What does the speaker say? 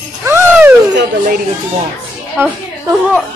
Tell the lady what you want. Oh,